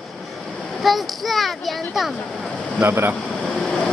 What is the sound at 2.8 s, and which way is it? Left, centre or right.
Speech, right.